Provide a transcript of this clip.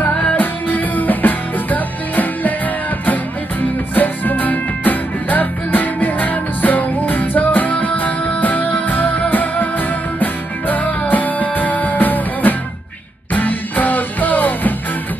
You, there's nothing left, make me feel so small. Love and leave behind is so tall. Oh, because oh.